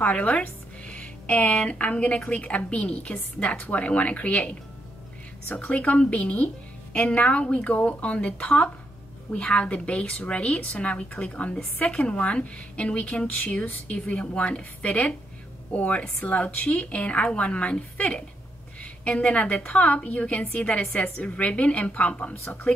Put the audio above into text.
Toddlers, and I'm gonna click a beanie because that's what I want to create. So click on beanie, and now we go on the top, we have the base ready. So now we click on the second one and we can choose if we want fitted or slouchy, and I want mine fitted. And then at the top you can see that it says ribbon and pom-pom. So click